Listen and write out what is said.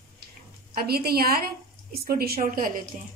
अब ये तैयार है, इसको डिश आउट कर लेते हैं।